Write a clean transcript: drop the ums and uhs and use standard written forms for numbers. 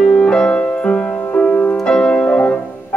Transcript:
(no speech)